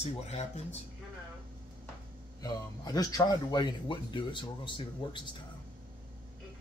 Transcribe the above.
See what happens. I just tried the way and it wouldn't do it, so we're going to see if it works this time.